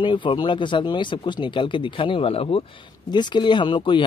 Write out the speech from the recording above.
Formula के साथ मैं सब कुछ निकाल के दिखाने वाला हूँ, जिसके लिए हम लोग को।